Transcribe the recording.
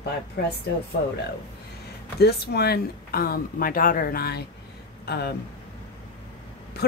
By Presto Photo. This one, my daughter and I put